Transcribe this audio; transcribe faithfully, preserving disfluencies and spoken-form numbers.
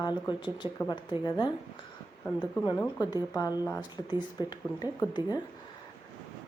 పాలు కొంచెం చిక్కబడతాయి కదా, అందుకు మనం కొద్దిగా పాలు లాస్ట్లో తీసి పెట్టుకుంటే కొద్దిగా.